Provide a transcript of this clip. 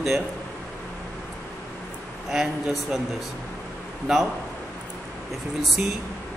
There and just run this. Now if you will see,